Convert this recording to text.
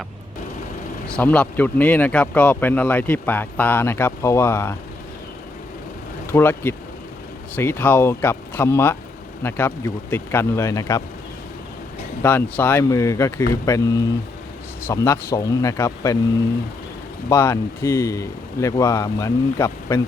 สำหรับจุดนี้นะครับก็เป็นอะไรที่แปลกตานะครับ เพราะว่า ธุรกิจ สีเทากับธรรมะนะครับอยู่ติดกันเลยนะครับ ด้านซ้ายมือก็คือเป็น สำนักสงฆ์นะครับ เป็น บ้านที่เรียกว่าเหมือนกับเป็น